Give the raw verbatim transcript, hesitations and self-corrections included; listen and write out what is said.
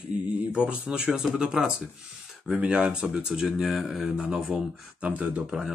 I, i po prostu nosiłem sobie do pracy. Wymieniałem sobie codziennie na nową, tamte do prania.